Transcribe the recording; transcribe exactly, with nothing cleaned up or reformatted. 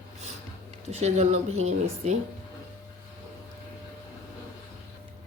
তো সেজন্য ভেঙে নিছি।